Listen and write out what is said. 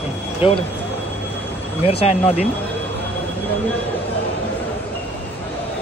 देऊ मेरो सामान नदिने।